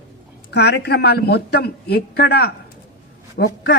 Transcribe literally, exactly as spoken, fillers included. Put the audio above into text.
కార్యక్రమాలు మొత్తం ఎక్కడ ఒక్క.